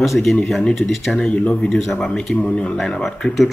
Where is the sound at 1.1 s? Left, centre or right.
Centre.